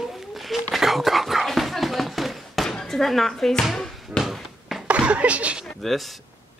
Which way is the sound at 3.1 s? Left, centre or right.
Centre.